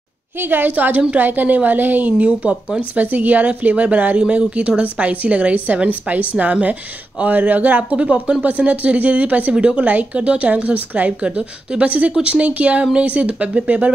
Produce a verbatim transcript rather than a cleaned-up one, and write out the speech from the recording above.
Hey guys, तो आज हम ट्राई करने वाले हैं ये न्यू पॉपकॉर्न्स। वैसे ये वाला फ्लेवर बना रही हूँ मैं क्योंकि थोड़ा स्पाइसी लग रहा है, सेवन स्पाइस नाम है। और अगर आपको भी पॉपकॉर्न पसंद है तो जल्दी जल्दी पैसे वीडियो को लाइक कर दो और चैनल को सब्सक्राइब कर दो। तो बस इसे कुछ नहीं किया हमने, इसे पेपर।